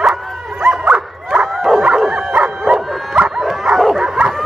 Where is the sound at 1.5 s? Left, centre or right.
Centre.